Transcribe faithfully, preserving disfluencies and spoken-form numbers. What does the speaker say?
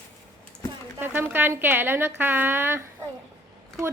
จะทำการแกะแล้วนะคะ เอ้ย พูด